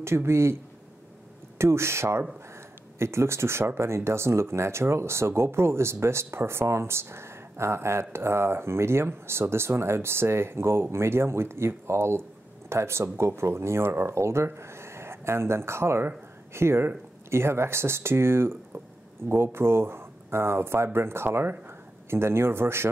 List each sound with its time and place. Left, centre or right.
0.0 s speech: right
1.6 s speech: right